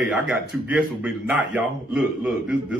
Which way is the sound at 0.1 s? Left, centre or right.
Centre.